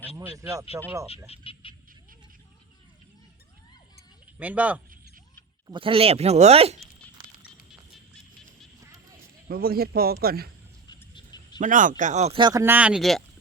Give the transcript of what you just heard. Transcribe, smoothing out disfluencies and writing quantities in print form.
มื้อละรอบสองรอบแล้ว แม่นบ่ บ่ทันแล้วพี่น้องเอ้ย มาเบิ่งเห็ดเผาะก่อน มันออกกะออกแถวคันนานี่แหละ